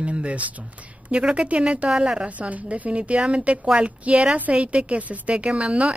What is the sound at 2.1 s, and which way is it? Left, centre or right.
Speech, right.